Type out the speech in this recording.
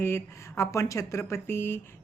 आपण छत्रपती.